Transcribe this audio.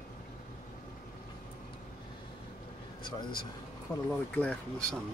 Sorry, there's quite a lot of glare from the sun.